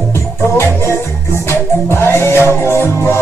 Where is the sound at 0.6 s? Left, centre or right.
Left.